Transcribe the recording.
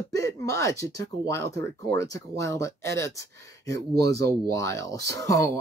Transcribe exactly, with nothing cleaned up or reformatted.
A bit much. It took a while to record. It took a while to edit. It was a while. So